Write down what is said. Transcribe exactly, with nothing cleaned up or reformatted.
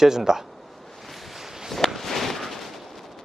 해준다.